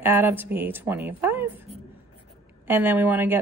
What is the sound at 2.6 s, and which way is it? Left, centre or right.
Speech, centre.